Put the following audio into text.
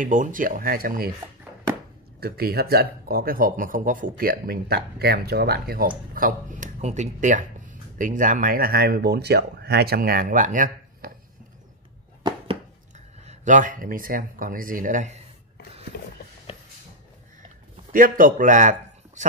24.200.000, cực kỳ hấp dẫn. Có cái hộp mà không có phụ kiện, mình tặng kèm cho các bạn cái hộp, không tính tiền. Tính giá máy là 24.200.000 các bạn nhé. Rồi, để mình xem còn cái gì nữa đây. Tiếp tục là.